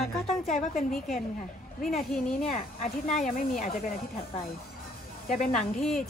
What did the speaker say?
ก็ตั้งใจว่าเป็น weekend ค่ะ วินาทีนี้เนี่ยอาทิตย์หน้ายังไม่มีอาจจะเป็นอาทิตย์ถัดไป จะเป็นหนังที่